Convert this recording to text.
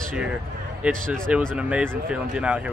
Year. It was an amazing feeling being out here.